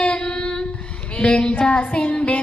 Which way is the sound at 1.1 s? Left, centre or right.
Left.